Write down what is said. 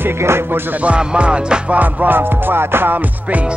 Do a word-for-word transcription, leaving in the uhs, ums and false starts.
Kicking it with divine minds, divine rhymes, defy time and space.